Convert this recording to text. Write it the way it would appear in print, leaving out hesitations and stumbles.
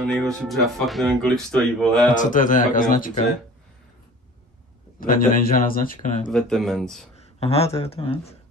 Nejhorší, protože já fakt nevím, kolik stojí, vole. A co to je, to nějaká značka? To ani není žádná značka, ne? Vetements. Aha, to je Vetements.